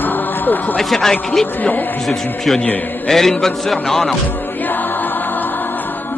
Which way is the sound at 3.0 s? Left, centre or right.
Centre.